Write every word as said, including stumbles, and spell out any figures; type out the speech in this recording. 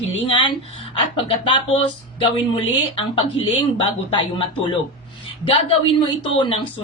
Hilingan at pagkatapos gawin muli ang paghiling bago tayo matulog. Gagawin mo ito ng